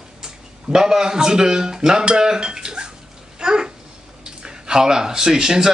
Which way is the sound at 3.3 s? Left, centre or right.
Right.